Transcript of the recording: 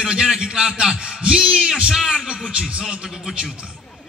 A gyerekek látták, jé, a sárga kocsi, szaladtak a kocsi után.